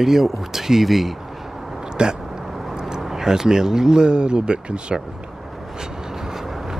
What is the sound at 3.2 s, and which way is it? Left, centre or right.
Speech, centre.